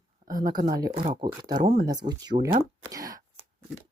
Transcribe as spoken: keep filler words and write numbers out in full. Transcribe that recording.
На каналі Оракул і Таро, мене звуть Юля.